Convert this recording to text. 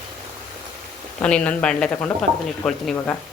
ನಾನು ಇನ್ನೊಂದು ಬಾಣಲೆ ತಗೊಂಡು ಪಕ್ಕದಲ್ಲಿ ಇಟ್ಕೊಳ್ತೀನಿ ಇವಾಗ.